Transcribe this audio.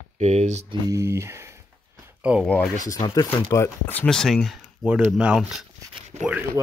is the, oh, well, I guess it's not different, but it's missing where to mount,